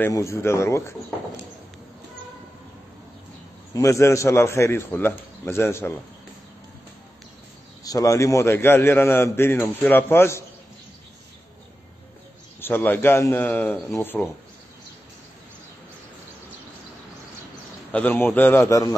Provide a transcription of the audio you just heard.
موجودة دروك، ومازال ان شاء الله الخير يدخل. لا مازال ان شاء الله، ان شاء الله les modèles كاع اللي رانا مديرينهم في la page ان شاء الله كاع نوفروهم. هذا الموديل دارنا.